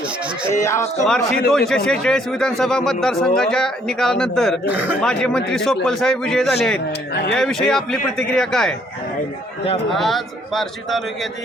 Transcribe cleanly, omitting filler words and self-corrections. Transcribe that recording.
बार्शी 246 विधानसभा मतदारसंघाच्या निकालानंतर माजी मंत्री सोपल साहेब विजयी झाले आहेत, याविषयी आपली प्रतिक्रिया काय? आज बार्शी तालुक्यातील.